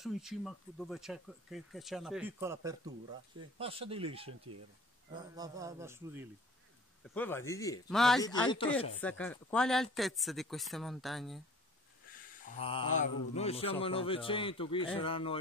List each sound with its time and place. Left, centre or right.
0.0 s a man's voice: centre
7.2 s speech: centre
12.4 s speech: centre